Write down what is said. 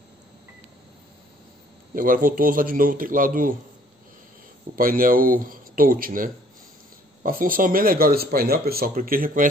E agora voltou a usar de novo o teclado, o painel touch, né? Uma função bem legal desse painel, pessoal, porque reconhece.